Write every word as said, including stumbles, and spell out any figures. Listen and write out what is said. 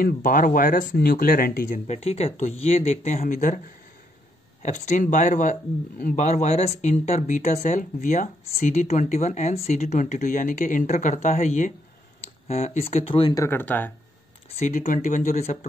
Barr virus nuclear antigen पे, ठीक है। तो ये देखते हैं हम इधर, Epstein Barr Barr virus enter beta cell via C D twenty one and C D twenty two, यानी कि इंटर करता है ये, इसके थ्रू इंटर करता है। C D twenty one जो रिसेप्टर।